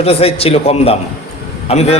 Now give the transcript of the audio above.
ছোটো সাইজ ছিল, কম দাম। আমি তো।